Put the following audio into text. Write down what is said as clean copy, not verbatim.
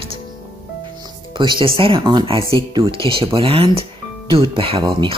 پشت سر آن از یک دودکش بلند دود به هوا.